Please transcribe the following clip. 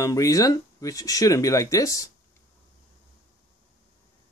Reason, which shouldn't be like this.